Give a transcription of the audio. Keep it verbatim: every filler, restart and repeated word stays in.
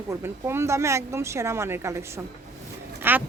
করবেন, কম দামে একদম সেরা মানের কালেকশন। এত।